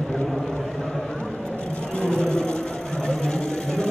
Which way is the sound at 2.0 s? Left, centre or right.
Centre.